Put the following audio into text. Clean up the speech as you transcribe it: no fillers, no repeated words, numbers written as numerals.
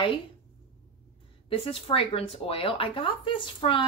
This is fragrance oil. I got this from